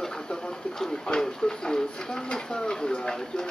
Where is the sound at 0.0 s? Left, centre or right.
Centre.